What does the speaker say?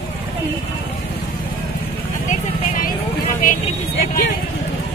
आप देख सकते हैं गाइस, यहाँ पे एंट्री फीस कटवा रहे हैं।